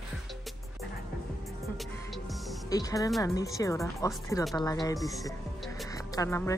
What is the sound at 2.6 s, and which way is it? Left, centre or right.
Speech, centre.